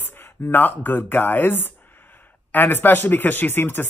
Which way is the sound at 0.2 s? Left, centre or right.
Left.